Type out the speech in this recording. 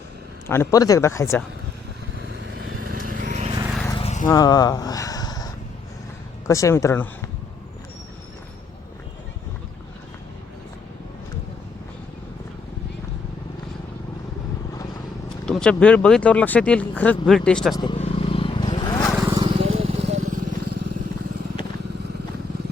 आणि परत एकदा खायचा. कसे आहे मित्रांनो? तुमच्या भेळ बघितल्यावर लक्षात येईल की खरंच भेळ टेस्ट असते.